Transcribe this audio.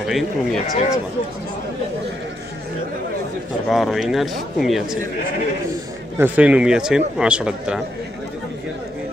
42,200 تبارك 44,200، 2210 درهم.